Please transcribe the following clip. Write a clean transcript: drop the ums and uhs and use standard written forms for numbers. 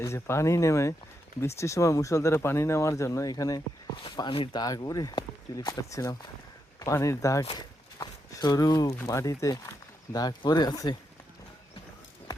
এই যে পানি নেমে বৃষ্টির সময় মুষলধারে পানি নেওয়ার জন্য এখানে পানির দাগ, ওরে ক্লিপ পাচ্ছিলাম, পানির দাগ সরু মাটিতে দাগ পড়ে আছে।